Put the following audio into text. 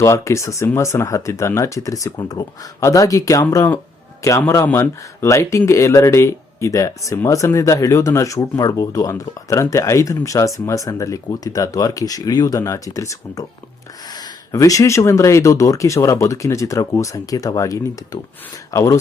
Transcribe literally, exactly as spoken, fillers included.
ದ್ವಾರಕೀಶ್ ಸಿಂಹಾಸನ ಹತ್ತಿದ್ದನ್ನ ಚಿತ್ರಿಸಿಕೊಂಡ್ರು. ಅದಾಗಿ camera cameraman lighting ಎಲ್ಲ ರೆಡಿ ಇದೆ, ಸಿಂಹಾಸನದಿಂದ ಇಳಿಯೋದನ್ನ ಶೂಟ್ ಮಾಡಬಹುದು ಅಂದ್ರು. ಅದರಂತೆ ಐದು ನಿಮಿಷ ಸಿಂಹಾಸನದಲ್ಲಿ ಕೂತಿದ್ದ ದ್ವಾರಕೀಶ್ ಇಳಿಯುವುದನ್ನ ಚಿತ್ರಿಸಿಕೊಂಡ್ರು. ವಿಶೇಷವೆಂದರೆ ಇದು ದ್ವಾರಕೀಶ್ ಅವರ ಬದುಕಿನ ಚಿತ್ರಕ್ಕೂ ಸಂಕೇತವಾಗಿ ನಿಂತಿತ್ತು. ಅವರು.